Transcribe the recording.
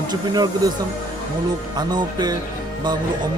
Entrepreneur kídísém ngoluk ané opé ba ngoluk.